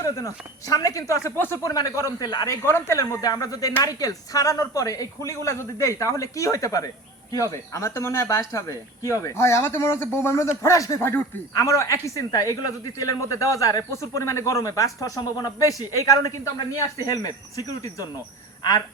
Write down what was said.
সামনে কিন্তু আছে প্রচুর পরিমাণে গরম তেল, আর এই গরম তেলের মধ্যে আমরা যদি নারিকেল ছাড়ানোর পরে এই খুলিগুলা যদি দেই তাহলে কি হইতে পারে? কি হবে? আমার তো মনে হয় বাস্ট হবে। কি হবে? হয়, আমার তো মনে হচ্ছে বোমার মধ্যে ফটাস করে ফাটে উঠবি। আমারও একই চিন্তা, এগুলো যদি তেলের মধ্যে দেওয়া যায় আর প্রচুর পরিমাণে গরমে বাস্ট হওয়ার সম্ভাবনা বেশি। এই কারণে কিন্তু আমরা নিয়ে আসছি হেলমেট সিকিউরিটির জন্য। আর